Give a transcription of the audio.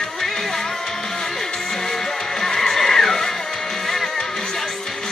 (no speech)